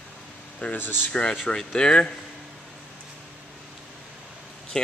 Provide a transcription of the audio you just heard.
There is a scratch right there.